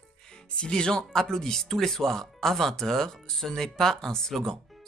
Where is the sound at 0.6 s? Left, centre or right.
Left.